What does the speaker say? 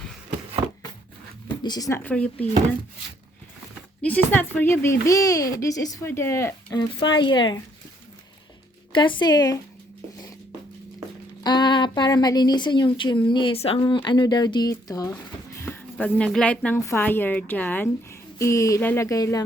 This is not for you, Peanut. This is not for you, baby. This is for the fire. Kasi, para malinisan yung chimney. So, ang ano daw dito, pag nag-light ng fire dyan, ilalagay lang.